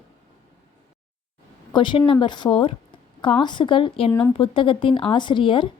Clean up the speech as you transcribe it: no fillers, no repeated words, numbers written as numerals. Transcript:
Question number 4, காசுகள் என்னும் புத்தகத்தின் ஆசிரியர்?